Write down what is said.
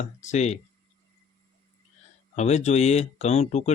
છે. હવે જોઈએ ઘઉં ટુકડી.